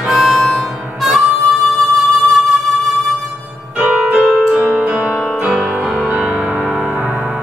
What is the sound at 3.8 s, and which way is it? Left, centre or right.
Keyboard, centre.